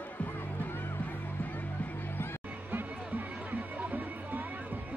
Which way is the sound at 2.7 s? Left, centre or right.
Right.